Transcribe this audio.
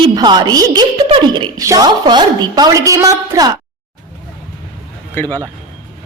ಭಾರಿ ಗಿಫ್ಟ್ ಪಡೆಯಿರಿ. ಆಫರ್ ದೀಪಾವಳಿಗೆ ಮಾತ್ರ. ಕಡಿ ಬಾಲ.